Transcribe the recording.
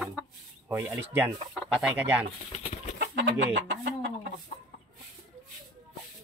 Hoy, alis dyan. Patay ka dyan. Sige. Ano?